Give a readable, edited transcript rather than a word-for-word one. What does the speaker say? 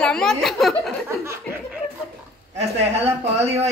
La moto. Hasta dejar la Paola iba.